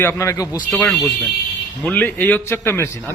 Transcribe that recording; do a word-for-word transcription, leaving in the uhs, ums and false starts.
আপনারা কেউ বুঝতে পারেন, বুঝবেন। মূল্যে এই হচ্ছে একটা মেশিন।